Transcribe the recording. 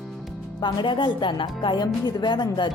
बांगड्या घालताना कायम हिरव्या रंगाची.